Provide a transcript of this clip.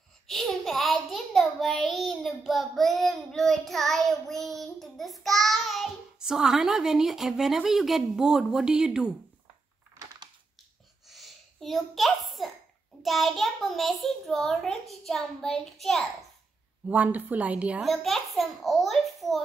Imagine the worry in a bubble and blow it high away into the sky. So Ahana, whenever you get bored, what do you do? Look at tidy up a messy drawer and jumbled shelf. Wonderful idea. Look at some old photos.